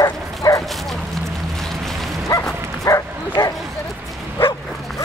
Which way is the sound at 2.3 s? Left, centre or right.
Left.